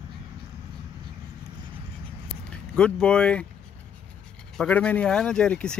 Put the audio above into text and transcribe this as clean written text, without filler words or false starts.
Good boy. पकड़ में नहीं आया ना जेरी किसी।